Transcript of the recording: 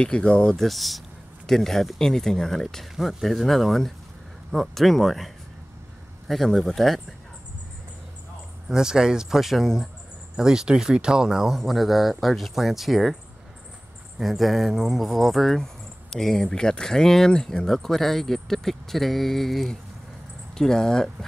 Week ago, this didn't have anything on it. Oh, there's another one. Oh, three more. I can live with that. And this guy is pushing at least 3 feet tall now. One of the largest plants here. And then we'll move over, and we got the cayenne, and look what I get to pick today. Do that.